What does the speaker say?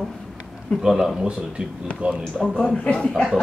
Gone lah, most of the teeth gone already. Oh, gone already. After.